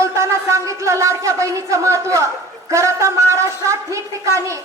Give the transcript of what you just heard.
बोलताना सांगितलं लाडक्या बहिणीचं महत्व. खरं तर महाराष्ट्रात ठिकठिकाणी.